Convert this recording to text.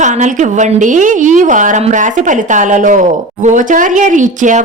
ఛానల్కి ఇవ్వండి. ఈ వారం రాశి ఫలితాలలో గోచార్య రీత్యా.